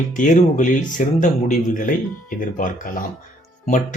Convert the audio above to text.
தேர்வுகளில் சிறந்த முடிவுகளை எதிர்பார்க்கலாம். மற்றும்.